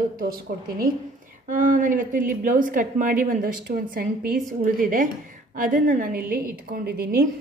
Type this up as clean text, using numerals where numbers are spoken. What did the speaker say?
ತೋರಿಸ್ಕೊಡ್ತೀನಿ. ನಾನಿವತ್ತು ಇಲ್ಲಿ ಬ್ಲೌಸ್ ಕಟ್ ಮಾಡಿ ಒಂದಷ್ಟು ಒಂದು ಸಣ್ಣ ಪೀಸ್ ಉಳಿದಿದೆ, ಅದನ್ನು ನಾನಿಲ್ಲಿ ಇಟ್ಕೊಂಡಿದ್ದೀನಿ.